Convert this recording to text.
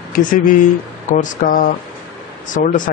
किसी भी कोर्स का सोल्ड।